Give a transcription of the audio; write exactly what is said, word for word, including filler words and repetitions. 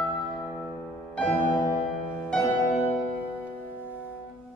(no speech)